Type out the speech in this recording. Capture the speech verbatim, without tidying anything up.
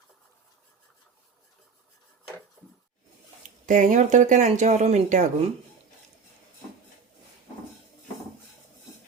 തേങ്ങ വറുത്തെടുക്കാൻ അഞ്ചോ ആറോ മിനിറ്റ് ആകും.